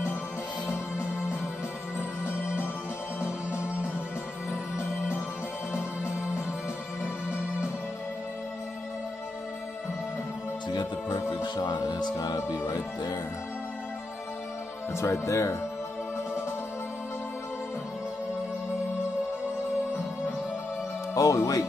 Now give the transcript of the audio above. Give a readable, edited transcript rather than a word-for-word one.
To get the perfect shot, it's got to be right there. It's right there. Oh, wait,